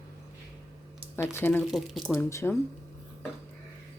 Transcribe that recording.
పచ్చెనగపప్పు కొంచెం.